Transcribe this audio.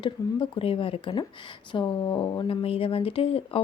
ரொம்ப குறைவாக இருக்கணும். ஸோ நம்ம இதை வந்துட்டு.